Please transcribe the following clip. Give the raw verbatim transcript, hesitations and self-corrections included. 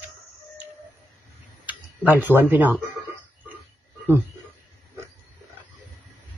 บ้านสวนพี่น้อง อืม